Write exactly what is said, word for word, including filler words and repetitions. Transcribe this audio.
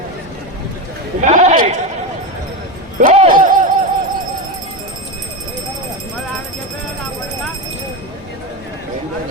ఏయ్! ఏయ్!